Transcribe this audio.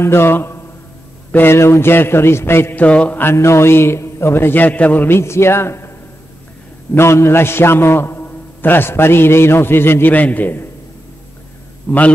Per un certo rispetto a noi o per una certa furbizia, non lasciamo trasparire i nostri sentimenti. Ma